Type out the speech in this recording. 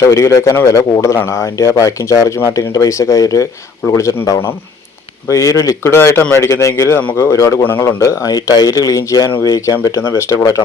1 കിലോയ്ക്കാനും വില കൂടുതലാണ്. അതിന്റെ ആ പാക്കിംഗ് ചാർജ് ടിന്നിന്റെ പൈസയൊക്കെ അതിൽ ഉൾക്കൊള്ളിച്ചിട്ടുണ്ടാവണം. അപ്പോൾ ഈ ഒരു ലിക്വിഡായിട്ട് മേടിക്കുന്നതെങ്കിൽ നമുക്ക് ഒരുപാട് ഗുണങ്ങളുണ്ട്. ഈ ടൈല് ക്ലീൻ ചെയ്യാൻ ഉപയോഗിക്കാൻ പറ്റുന്ന ബെസ്റ്റ് പ്രോഡക്റ്റാണ്.